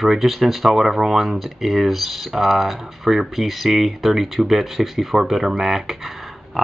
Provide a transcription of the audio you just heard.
Just install whatever one is for your PC, 32-bit, 64-bit, or Mac.